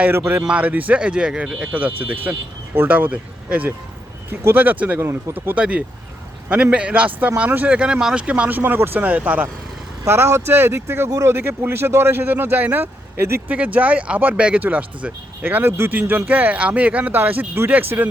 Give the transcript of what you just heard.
এর উপরে মারে দিছে। এই যে একটা যাচ্ছে দেখছেন উল্টা পথে, এই যে কি কোথায় যাচ্ছেন দেখুন উনি কোথায় দিয়ে, মানে রাস্তা মানুষের এখানে মানুষকে মানুষ মনে করছে না তারা। তারা হচ্ছে এদিক থেকে ঘুরে ওদিকে পুলিশে ধরে সেজন্য যায় না, এদিক থেকে যায় আবার ব্যাগে চলে আসতেছে। এখানে দুই তিনজনকে আমি এখানে দাঁড়াইছি, দুইটা অ্যাক্সিডেন্ট।